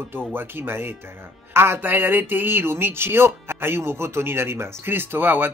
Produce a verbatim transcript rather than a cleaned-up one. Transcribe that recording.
をわきまえたら、与えられている道を歩むことになります。キリストは。